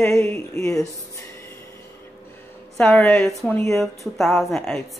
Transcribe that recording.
Today is Saturday the 20th, 2018.